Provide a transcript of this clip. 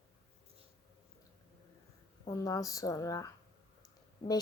Ondan sonra.